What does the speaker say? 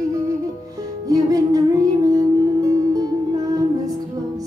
You've been dreaming, I'm as close.